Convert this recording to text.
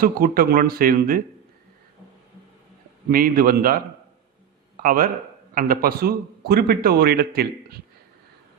கூட்டங்களுடன் சேர்ந்து மேய்ந்து வந்தார். அவர் அந்த பசு குறிப்பிட்ட ஒரு இடத்தில்.